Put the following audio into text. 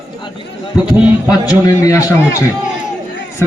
প্রথম পাঁচজনের নিয়ে আসা হচ্ছে।